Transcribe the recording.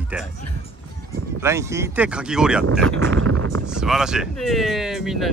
て、ライン引いてかき氷やって、素晴らしい。でみんな。